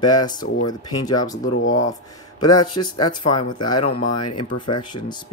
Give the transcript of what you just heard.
Best, or the paint job's a little off. But that's fine with that. I don't mind imperfections.